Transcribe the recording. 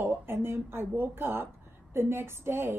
And then I woke up the next day.